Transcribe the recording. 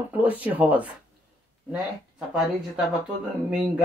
Closet rosa, né? Essa parede tava toda meio